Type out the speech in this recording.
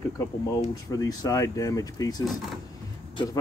A couple molds for these side damage pieces, because if